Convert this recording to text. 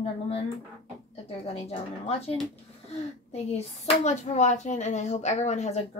Gentlemen, if there's any gentlemen watching, thank you so much for watching, and I hope everyone has a great